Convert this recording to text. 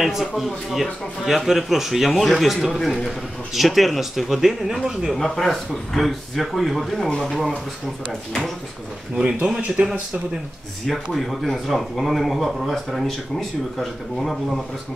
Я перепрошую, я можу З якої виступити? години, я перепрошую? З 14 години неможливо. З якої години вона була на прес-конференції? Можете сказати? Ну, орієнтовно 14 година. З якої години зранку? Вона не могла провести раніше комісію, ви кажете, бо вона була на прес-конференції.